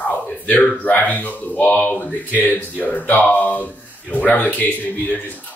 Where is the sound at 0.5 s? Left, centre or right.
Left.